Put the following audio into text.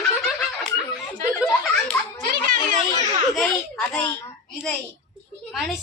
இதை, இதை, அதை, விதை. மனுஷ.